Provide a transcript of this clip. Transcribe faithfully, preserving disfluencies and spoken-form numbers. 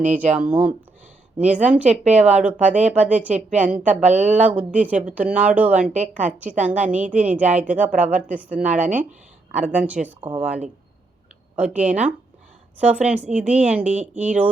నిజము. నిజం చెప్పేవాడు పదే పదే చెప్పి అంత బల్ల గుద్ది చెబుతున్నాడు అంటే ఖచ్చితంగా నీతి నిజాయితీగా ప్రవర్తిస్తున్నాడని అర్థం చేసుకోవాలి. ఓకేనా? సో ఫ్రెండ్స్, ఇది అండి ఈరోజు.